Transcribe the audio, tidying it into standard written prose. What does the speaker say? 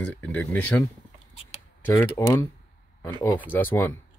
In the ignition, turn it on and off. That's one.